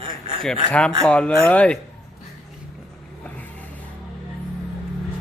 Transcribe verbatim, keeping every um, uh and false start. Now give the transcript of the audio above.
เก็บชามก่อนเลย